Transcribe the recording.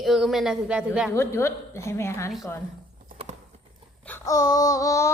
เออแม่นนะถึกแล้วถึกแล้ว หยุดหยุดให้แม่หันก่อน โอ้